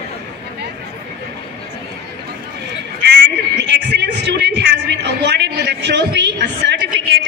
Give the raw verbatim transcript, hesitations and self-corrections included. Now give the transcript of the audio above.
And the excellent student has been awarded with a trophy, a certificate.